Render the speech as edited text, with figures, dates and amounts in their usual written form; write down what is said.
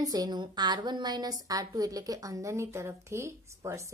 એનું R1 minus R2, એટલે કે અંદરની તરફથી સ્પર્શે.